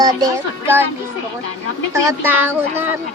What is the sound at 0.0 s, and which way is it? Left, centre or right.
Speech, centre.